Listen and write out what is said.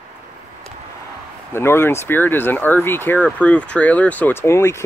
The Northern Spirit is an RVcare approved trailer, so it's only